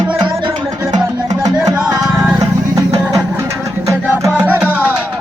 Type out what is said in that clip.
రాజ్యం వచ్చే పల్లె పల్లెలా, ఇదిగో వచ్చింది ప్రజాపాలన.